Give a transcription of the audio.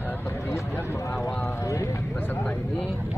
Tertib ya mengawal peserta ini.